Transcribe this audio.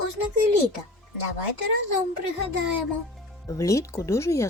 Ознаки літа. Давайте разом пригадаємо. Влітку дуже.